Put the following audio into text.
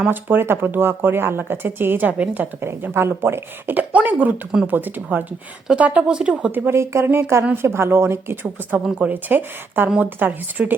নামাজ পড়ে তারপর দোয়া করে আল্লাহর কাছে চেয়ে যাবেন যাতে করে একজন ভালো পড়ে। এটা অনেক গুরুত্বপূর্ণ পজিটিভ হওয়ার জন্য। তো তারটা পজিটিভ হতে পারে এই কারণে, কারণ সে ভালো অনেক কিছু উপস্থাপন করেছে, তার মধ্যে তার হিস্ট্রিটা।